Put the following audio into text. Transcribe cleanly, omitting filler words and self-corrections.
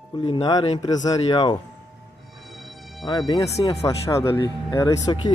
Culinária empresarial. Ah, é bem assim a fachada ali. Era isso aqui.